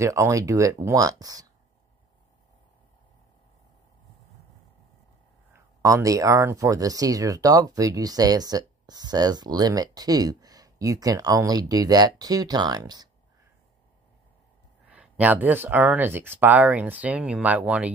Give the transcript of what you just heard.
Can only do it once. On the urn for the Cesarz dog food, you say it says limit 2. You can only do that 2 times. Now, this urn is expiring soon. You might want to